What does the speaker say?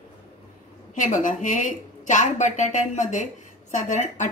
हे बघा, हे 4 बटाट्यांमध्ये साधारण